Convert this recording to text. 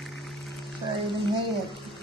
Şöyle.